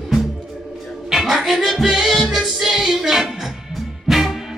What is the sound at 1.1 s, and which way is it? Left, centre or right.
Music, centre.